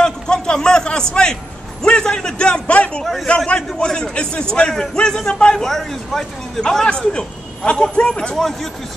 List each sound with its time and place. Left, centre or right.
0.0 s a sound: centre
1.8 s a man's voice: centre
3.0 s a man's voice: centre
3.3 s a man's voice: left
5.6 s a man's voice: centre